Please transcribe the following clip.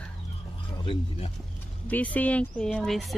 Rindi na. Busy yan, kuya. Busy.